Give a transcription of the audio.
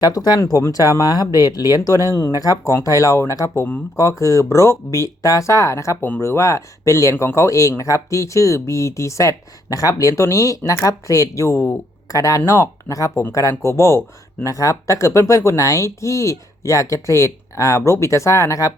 ครับทุกท่านผมจะมาอัปเดตเหรียญตัวหนึ่งนะครับของไทยเรานะครับผมก็คือโบรกบิตาซ่านะครับผมหรือว่าเป็นเหรียญของเขาเองนะครับที่ชื่อ BTZ นะครับเหรียญตัวนี้นะครับเทรดอยู่กระดานนอกนะครับผมกระดาน global นะครับถ้าเกิดเพื่อนๆคนไหนที่อยากจะเทรดโบรกบิตาซ่านะครับ